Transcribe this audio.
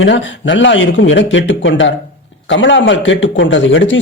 நல்லா இருக்கும் என கேட்டுக்கொண்டார். கமலாம்பாள் கேட்டுக்கொண்டதை அடுத்து.